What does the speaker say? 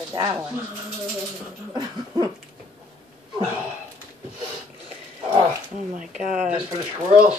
That one. Oh my God. This for the squirrels?